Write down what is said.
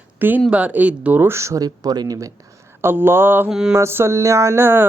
তিনবার এই দরুদ শরীফ পড়ে নেবেন। আল্লাহুম্মা সাল্লি আলা।